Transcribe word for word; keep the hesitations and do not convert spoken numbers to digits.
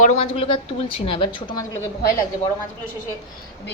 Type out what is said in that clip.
বড় মাছগুলোকে আর তুলছি না, এবার ছোটো মাছগুলোকে ভয় লাগছে, বড় মাছগুলো শেষে।